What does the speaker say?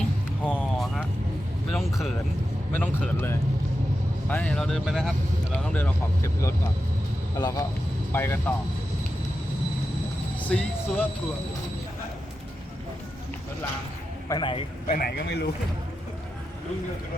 ห่อฮะ ไม่ต้องเขิน ไม่ต้องเขินเลย ไปเราเดินไปนะครับเดี๋ยวเราต้องเดินเอาของเก็บที่รถก่อน แล้วเราก็ไปกันต่อ ซีซัวทัว รถรางไปไหน ไปไหนก็ไม่รู้